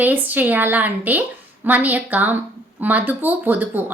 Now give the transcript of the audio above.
Face చేయాలా అంటే మన యొక్క మదుపు పొదుపు.